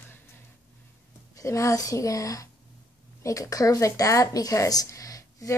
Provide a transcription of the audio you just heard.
For the mouth, you're gonna make a curve like that because